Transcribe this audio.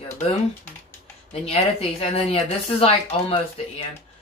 Go boom. Then you edit these, and then yeah, this is like almost the end.